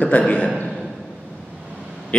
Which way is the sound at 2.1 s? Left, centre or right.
Left.